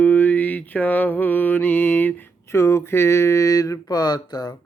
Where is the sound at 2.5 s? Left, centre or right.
Left.